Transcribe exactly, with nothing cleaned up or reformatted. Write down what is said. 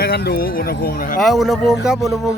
ให้ท่านดูอุณหภูมินะครับ อ่าอุณหภูมิครับอุณหภูมิ